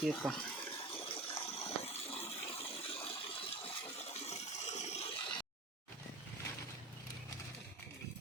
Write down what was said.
Dito.